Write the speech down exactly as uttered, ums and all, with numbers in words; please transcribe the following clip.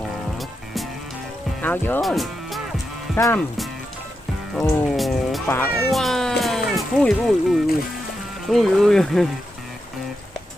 เอาโยน ซ้ำ โอ้ป่าอ้วนอุ้ยอุ้ยอุ้ยอุ้ย อุ้ยอุ้ย。